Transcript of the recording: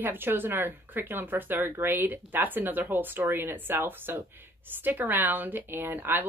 Have chosen our curriculum for third grade. That's another whole story in itself. So stick around and I will.